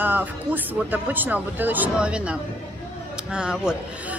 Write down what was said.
Вкус вот обычного бутылочного вина. Вот.